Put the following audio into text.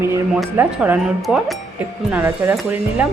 মশলা ছড়ানোর পর একটু নাড়াচাড়া করে নিলাম।